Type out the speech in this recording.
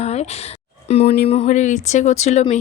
হয়। মণিমোহরের ইচ্ছে করছিল।